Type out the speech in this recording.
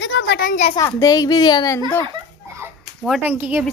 देखो बटन जैसा। देख भी दिया मैंने तो, वो टंकी के।